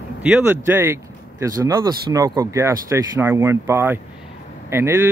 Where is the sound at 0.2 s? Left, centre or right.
Centre.